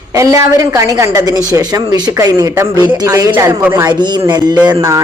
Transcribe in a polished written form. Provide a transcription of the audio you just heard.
എല്ലാവരും കണി കണ്ടതിന് ശേഷം വിഷുക്കൈനീട്ടം വെറ്റിലയിൽ അല്പം അരി, നെല്ല്,